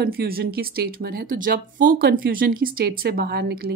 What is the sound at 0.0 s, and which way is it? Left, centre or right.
Speech, right.